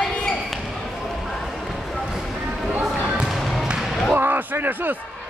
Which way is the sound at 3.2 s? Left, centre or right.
Centre.